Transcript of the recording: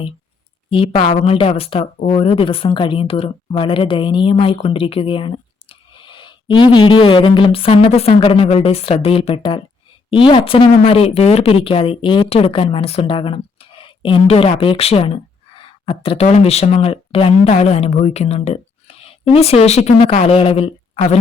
ഈ പാവങ്ങളുടെ അവസ്ഥ ഓരോ ദിവസം കഴിയും തോറും വളരെ ദയനീയമായി കൊണ്ടിരിക്കുകയാണ്. ഈ വീഡിയോ ഏതെങ്കിലും സന്നദ്ധ സംഘടനകളുടെ ശ്രദ്ധയിൽപ്പെട്ടാൽ ഈ അച്ഛനമ്മമാരെ വേർപിരിക്കാതെ ഏറ്റെടുക്കാൻ മനസ്സുണ്ടാകണം. എൻ്റെ ഒരു അപേക്ഷയാണ്. അത്രത്തോളം വിഷമങ്ങൾ രണ്ടാളും അനുഭവിക്കുന്നുണ്ട്. ഇനി ശേഷിക്കുന്ന കാലയളവിൽ അവർ